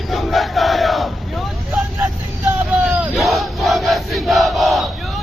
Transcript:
Youth Congress Zindabad. Youth Congress Zindabad.